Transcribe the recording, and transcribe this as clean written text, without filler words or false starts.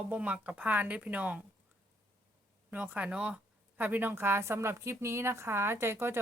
บ่มักกับพานเด้อพี่น้อง เนาะค่ะเนาะค่ะพี่น้องคะสำหรับคลิปนี้นะคะ ใจก็จะ